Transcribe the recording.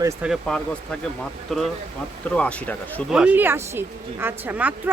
Price থাকে পার গজ থাকে মাত্র মাত্র 80 টাকা, শুধু অনলি 80। আচ্ছা, মাত্র।